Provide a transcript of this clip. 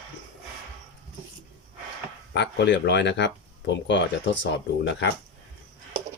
ปลั๊กก็เรียบร้อยนะครับ ผมก็จะทดสอบดูนะครับ